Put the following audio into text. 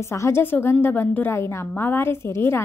సహజ సుగంధ బంధుర అయిన అమ్మవారి శరీరాన్ని.